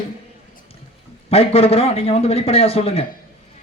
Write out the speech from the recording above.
Bike கொடுக்குறோம், நீங்க வந்து வெளிப்படையா சொல்லுங்க.